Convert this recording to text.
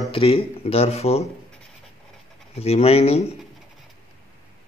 3. Therefore remaining.